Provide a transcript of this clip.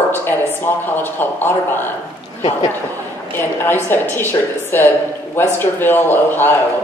Worked at a small college called Otterbein College. And I used to have a T-shirt that said Westerville, Ohio.